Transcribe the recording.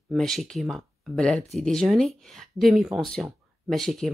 ماشي كيما بلا ال petit déjeuner، demi-pension ماشي كيما.